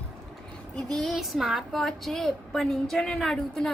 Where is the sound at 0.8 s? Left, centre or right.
Centre.